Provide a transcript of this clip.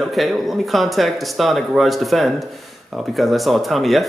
Okay, well, let me contact Destin at Garage Defend because I saw a Tommy F.